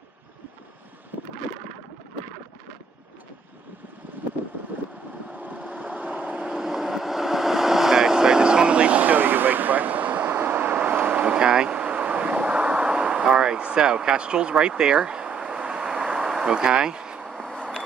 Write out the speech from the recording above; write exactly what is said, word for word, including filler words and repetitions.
Okay, so I just want to at least show you right quick. Okay. Alright, so Kestrel's right there. Okay.